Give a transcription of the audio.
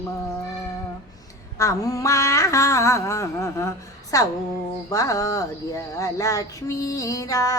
అమ్మా సౌభాగ్య లక్ష్మీ.